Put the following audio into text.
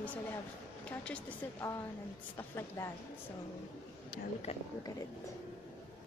So they have couches to sit on and stuff like that. So yeah, look at it.